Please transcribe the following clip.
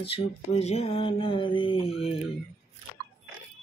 छुप जाना रे।